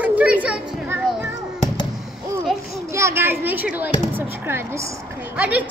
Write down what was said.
Three times in a row. Ooh. Yeah, guys, make sure to like and subscribe. This is crazy. I did.